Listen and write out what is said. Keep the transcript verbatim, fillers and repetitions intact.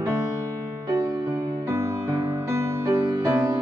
(no speech)